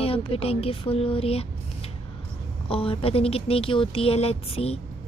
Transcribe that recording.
यहाँ पे टंकी फुल हो रही है और पता नहीं कितने की होती है, let's see.